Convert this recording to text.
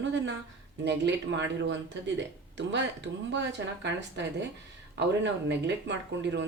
ಅನ್ನೋದನ್ನು ನೆಗ್ಲೆಕ್ಟ್ ಮಾಡಿರುವಂಥದ್ದಿದೆ. ತುಂಬ ತುಂಬ ಚೆನ್ನಾಗಿ ಕಾಣಿಸ್ತಾ ಇದೆ. ಅವರನ್ನು ಅವ್ರು ನೆಗ್ಲೆಕ್ಟ್ ಮಾಡ್ಕೊಂಡಿರುವಂಥ.